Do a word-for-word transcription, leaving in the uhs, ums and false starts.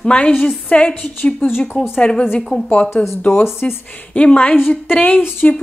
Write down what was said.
Mais de sete tipos de conservas e compotas doces e mais de três tipos